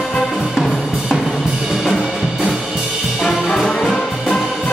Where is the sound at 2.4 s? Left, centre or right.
Centre.